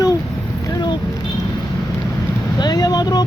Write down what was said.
Ayun o. Sayang yan mga tropa.